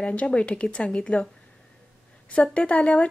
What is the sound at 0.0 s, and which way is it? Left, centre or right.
Speech, left.